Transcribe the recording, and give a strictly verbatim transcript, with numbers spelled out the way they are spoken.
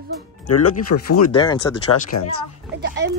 They're looking for food there inside the trash cans. Yeah.